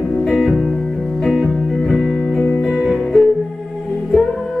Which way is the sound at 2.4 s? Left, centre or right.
Left.